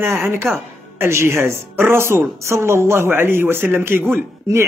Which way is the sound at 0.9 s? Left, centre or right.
Right.